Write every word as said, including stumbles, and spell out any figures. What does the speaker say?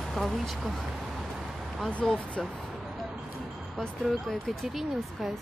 В кавычках азовцев. Постройка Екатерининская.